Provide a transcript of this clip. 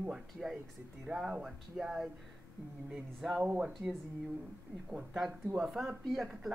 watria et cetera, watria email zao, watria zi contact, wafanya pia kakila.